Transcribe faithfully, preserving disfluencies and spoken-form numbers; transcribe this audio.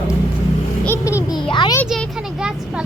Infinity. আর এই যে এখানে গাছপালা।